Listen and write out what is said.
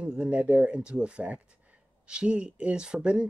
The Neder into effect, she is forbidden